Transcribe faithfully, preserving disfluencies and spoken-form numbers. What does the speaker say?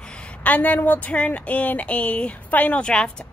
And then we'll turn in a final draft.